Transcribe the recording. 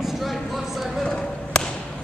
Strike left side middle.